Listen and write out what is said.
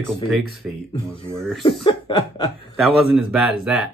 Pickled pig's feet was worse. That wasn't as bad as that.